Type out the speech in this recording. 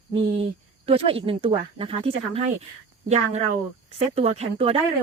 มีตัวช่วยอีกหนึ่งตัวนะคะ ที่จะทำให้ยางเราเซตตัวแข็งตัวได้เร็ว